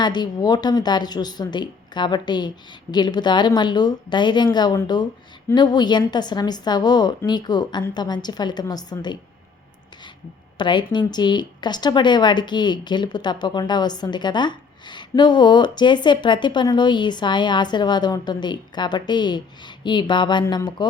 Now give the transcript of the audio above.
అది ఓటమి దారి చూస్తుంది. కాబట్టి గెలుపు దారి మళ్ళు, ధైర్యంగా ఉండు. నువ్వు ఎంత శ్రమిస్తావో నీకు అంత మంచి ఫలితం వస్తుంది. ప్రయత్నించి కష్టపడేవాడికి గెలుపు తప్పకుండా వస్తుంది కదా. నువ్వు చేసే ప్రతి పనిలో ఈ సాయి ఆశీర్వాదం ఉంటుంది. కాబట్టి ఈ బాబాని నమ్ముకో.